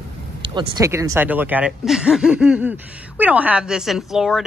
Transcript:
Let's take it inside to look at it. We don't have this in Florida.